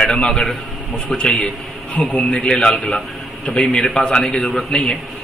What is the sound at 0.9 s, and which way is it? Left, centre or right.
A man's voice, left.